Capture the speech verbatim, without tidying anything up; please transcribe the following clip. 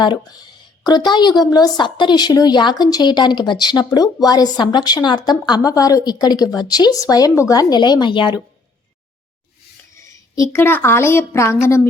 కృతాయుగంలో సప్త ఋషులు యాగం చేయటానికి వచ్చినప్పుడు వారి సంరక్షణార్థం అమ్మవారు ఇక్కడికి వచ్చి స్వయంభుగా నిలయమయ్యారు. ఇక్కడ ఆలయ ప్రాంగణం.